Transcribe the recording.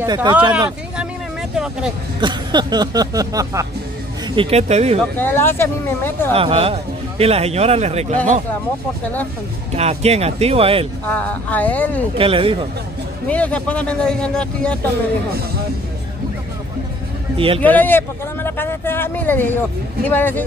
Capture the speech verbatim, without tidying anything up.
Te está echando. Ahora sí, a mí me mete, va a creer. ¿Y qué te dijo? Lo que él hace a mí me mete, va a creer. Ajá. Y la señora le reclamó. Le reclamó por teléfono. ¿A quién? ¿A ti o a él? A, a él. ¿Qué le dijo? Mire, su esposa me anda diciendo esto y esto, me dijo. ¿Y él Yo le dije, ¿por qué no me la pasaste a mí? Le dije yo. Iba a decir.